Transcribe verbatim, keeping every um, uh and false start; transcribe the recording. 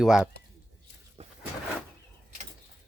ว่า